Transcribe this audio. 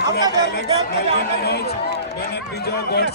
Alex, Melvin Manoj, Bennett Bijo, God.